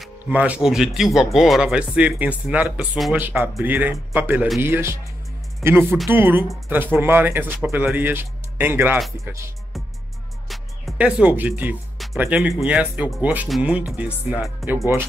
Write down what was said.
Mas o objetivo agora vai ser ensinar pessoas a abrirem papelarias e no futuro transformarem essas papelarias em gráficas. Esse é o objetivo. Para quem me conhece, eu gosto muito de ensinar. Eu gosto.